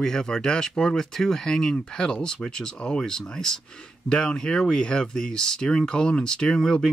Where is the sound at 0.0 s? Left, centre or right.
Centre.